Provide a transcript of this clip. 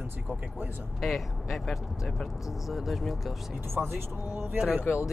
E qualquer coisa. É perto de 2 mil quilos, sim. E tu fazes isto o dia a dia? Tranquilo.